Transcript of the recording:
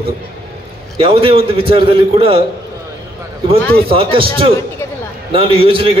ಯಾವುದೇ ಒಂದು ವಿಚಾರದಲ್ಲಿ ಕೂಡ ಇವತ್ತು ಸಾಕಷ್ಟು ನಾನು ಯೋಜನೆಗಳು.